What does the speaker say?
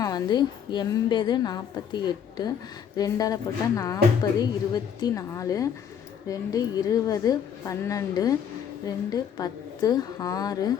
வந்து 80 48, ரெண்டால் போட்டால் 40 24, 2 20 12, 2 10 6.